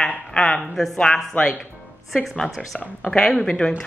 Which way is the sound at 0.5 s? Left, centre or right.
Centre.